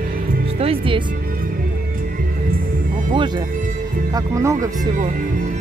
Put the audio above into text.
Что здесь? О боже, как много всего.